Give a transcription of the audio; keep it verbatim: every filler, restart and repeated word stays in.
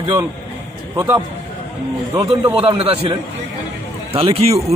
একজন প্রতাপ দোর্দণ্ড প্রতাপ নেতা ছিলেন। তাহলে কি?